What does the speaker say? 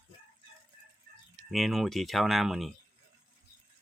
เมนูวิถีชาวนามื้อนี้